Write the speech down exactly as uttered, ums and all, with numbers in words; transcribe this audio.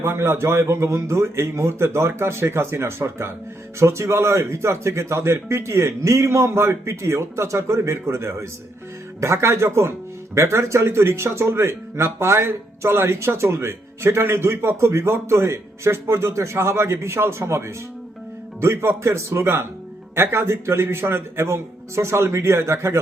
বাংলা, জয় বঙ্গবন্ধু। এই মুহূর্তে দরকার শেখ হাসিনা সরকার। সচিবালয়ের ভিতর থেকে তাদের পিটিয়ে, নির্মমভাবে পিটিয়ে অত্যাচার করে বের করে দেওয়া হয়েছে। ঢাকায় যখন ব্যাটারি চালিত রিক্সা চলবে না পায়ে চলা রিক্সা চলবে, সেটা নিয়ে দুই পক্ষ বিভক্ত হয়ে শেষ পর্যন্ত শাহবাগে বিশাল সমাবেশ। দুই পক্ষের স্লোগান একাধিক টেলিভিশনে এবং সোশ্যাল মিডিয়ায় দেখা গেল।